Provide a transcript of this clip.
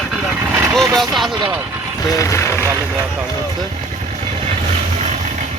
ও ব্যবস্থা আছে, দাঁড়াও। বালু দেওয়ার কাজ হচ্ছে।